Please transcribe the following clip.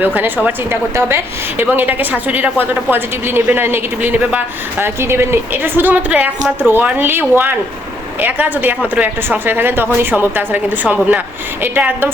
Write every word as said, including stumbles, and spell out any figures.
ওখানে সবার চিন্তা করতে হবে এবং এটাকে শাশুড়িরা কতটা পজিটিভলি নেবে না নেগেটিভলি নেবে বা কী নেবেন, এটা শুধুমাত্র একমাত্র অনলি ওয়ান, একা যদি একমাত্র একটা সংসারে থাকেন তখনই সম্ভব, তাছাড়া কিন্তু সম্ভব না। এটা একদম।